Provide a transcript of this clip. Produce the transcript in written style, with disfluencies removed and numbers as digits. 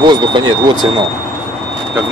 Воздуха нет, вот сигнал. Как.